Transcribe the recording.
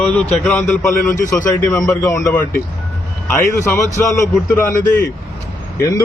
రోజు చక్రాంతులపల్లి నుంచి సొసైటీ మెంబర్గా ఉండబట్టి 5 సంవత్సరాల్లో గుర్తురానిది ఎందుకు?